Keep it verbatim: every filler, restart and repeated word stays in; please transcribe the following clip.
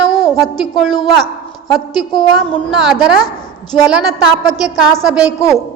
ಹೊತ್ತಿಕೊಳ್ಳುವ ಹೊತ್ತಿಕುವ ಮುನ್ನ ಅದರ ಜ್ವಲನ ತಾಪಕ್ಕೆ ಕಾಸಬೇಕು.